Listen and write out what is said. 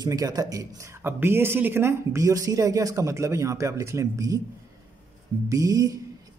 इसमें क्या था ए। अब BAC लिखना है, बी और सी रह गया, इसका मतलब है यहाँ पे आप लिख लें बी, बी।